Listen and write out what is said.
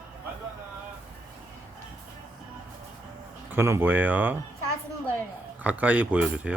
그거는 뭐예요? 사슴벌레. 가까이 보여주세요.